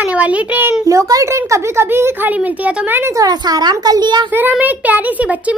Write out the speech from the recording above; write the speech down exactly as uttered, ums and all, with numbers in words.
आने वाली train. Local train कभी कभी ही खाली मिलती है, तो मैंने थोड़ा सा आराम कर लिया। फिर हमें एक प्यारी सी बच्ची।